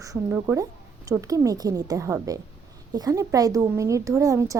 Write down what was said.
সুন্দর করে চটকে মেখে নিতে হবে। এখানে প্রায় 2 মিনিট ধরে আমি।